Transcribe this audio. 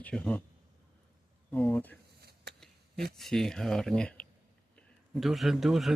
Чого? От. І ці гарні. Дуже-дуже.